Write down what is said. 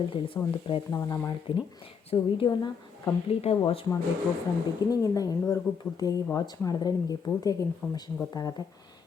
ತಿಳಿಸೋ ಒಂದು ಪ್ರಯತ್ನವನ್ನು ಮಾಡ್ತೀನಿ. ಸೊ ವಿಡಿಯೋನ ಕಂಪ್ಲೀಟಾಗಿ ವಾಚ್ ಮಾಡಬೇಕು. ಫ್ರಮ್ ಬಿಗಿನಿಂಗಿಂದ ಎಂಡ್ವರೆಗೂ ಪೂರ್ತಿಯಾಗಿ ವಾಚ್ ಮಾಡಿದ್ರೆ ನಿಮಗೆ ಪೂರ್ತಿಯಾಗಿ ಇನ್ಫಾರ್ಮೇಷನ್ ಗೊತ್ತಾಗುತ್ತೆ.